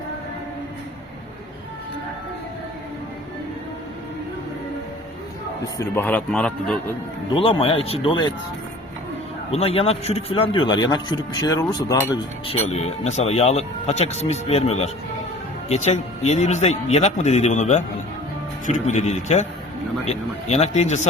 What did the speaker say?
Bir sürü baharat maharat da dolu ama ya içi dolu et. Buna yanak çürük falan diyorlar. Yanak çürük bir şeyler olursa daha da şey oluyor. Mesela yağlı paça kısmı vermiyorlar. Geçen yediğimizde yanak mı dediydi bunu be? Hani çürük mü dediydik he? Yanak yanak. Yanak deyince.